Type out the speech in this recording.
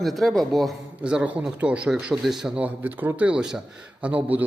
Не треба, бо за рахунок того, що якщо десь воно відкрутилося, воно буде.